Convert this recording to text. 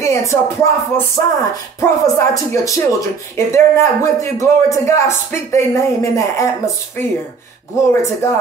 To prophesy. Prophesy to your children. If they're not with you, glory to God, speak their name in the atmosphere. Glory to God.